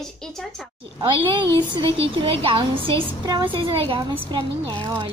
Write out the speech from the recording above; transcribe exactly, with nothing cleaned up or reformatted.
E tchau, tchau. Olha isso daqui que legal. Não sei se pra vocês é legal, mas pra mim é, olha.